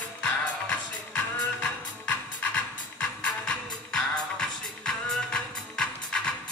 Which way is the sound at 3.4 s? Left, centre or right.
Centre.